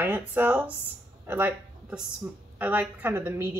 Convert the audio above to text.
Giant cells. I like kind of the medium.